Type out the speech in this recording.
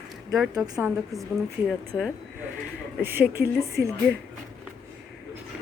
4.99 bunun fiyatı. Şekilli silgi.